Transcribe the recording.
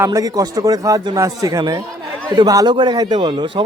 আমরা কি কষ্ট করে খাওয়ার জন্য আসছি এখানে? একটু ভালো করে খাইতে বলো। সব।